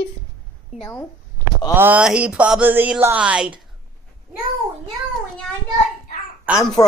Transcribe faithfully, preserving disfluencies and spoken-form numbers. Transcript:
No. Oh, he probably lied. No, no, no, no. I'm from.